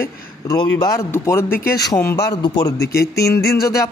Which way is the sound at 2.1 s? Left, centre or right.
Left.